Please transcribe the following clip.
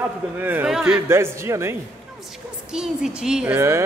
Rápido, né? O quê? 10 dias, nem? Acho que uns 15 dias.